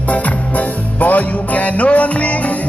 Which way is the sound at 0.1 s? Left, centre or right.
Left.